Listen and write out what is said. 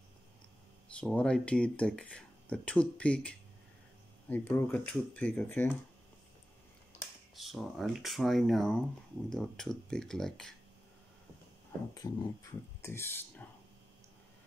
So what I did, like the toothpick, I broke a toothpick, okay? So I'll try now without toothpick, like how can I put this now?